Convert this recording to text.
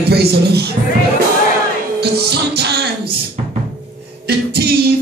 Praise the Lord. Because sometimes the thief